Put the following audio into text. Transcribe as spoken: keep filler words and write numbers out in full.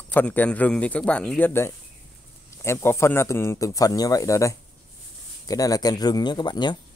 Phần kèn rừng thì các bạn biết đấy, em có phân ra từng từng phần như vậy đó đây. Cái này là kèn rừng nhé các bạn nhé.